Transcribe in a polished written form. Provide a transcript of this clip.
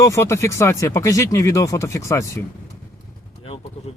Фотофіксація. Покажіть мені відеофотофіксацію. Я вам покажу.